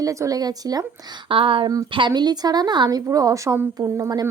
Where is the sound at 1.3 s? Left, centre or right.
Right.